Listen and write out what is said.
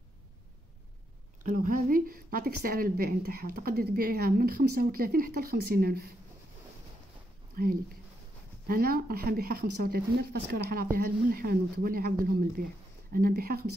Alors هذه نعطيك سعر البيع نتاعها، تقدري تبيعيها من 35 حتى ل50,000. هاي لك أنا راح نبيعها 35,000 parce que راح نعطيها لمول الحانوت هو اللي يعاود لهم البيع. أنا نبيعها.